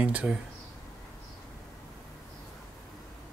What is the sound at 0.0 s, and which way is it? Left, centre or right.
Speech, centre.